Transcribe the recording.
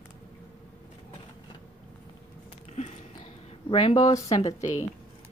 Rainbow of Sympathy.